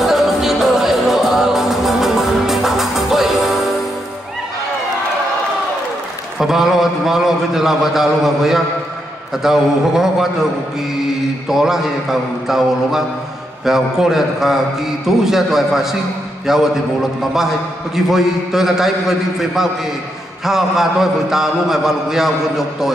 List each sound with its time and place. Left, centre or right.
0.0 s music: centre
6.3 s a man's voice: centre
11.4 s a man's voice: centre